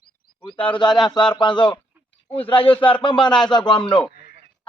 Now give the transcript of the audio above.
ઉતારું દાદા સરપંચ ઉસરા જો સરપંચ બનાવે છે ગામનો.